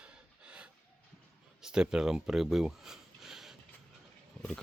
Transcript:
Степлером прибив.